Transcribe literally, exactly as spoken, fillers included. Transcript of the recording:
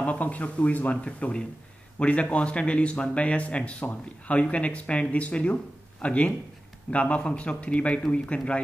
Function of two is one factorial. What is the constant value is one by s and so on. How you can expand this value? Again, gamma function of three by two you can write.